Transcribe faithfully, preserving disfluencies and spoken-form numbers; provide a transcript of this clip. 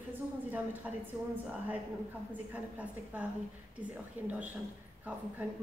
Versuchen Sie damit Traditionen zu erhalten und kaufen Sie keine Plastikwaren, die Sie auch hier in Deutschland kaufen könnten.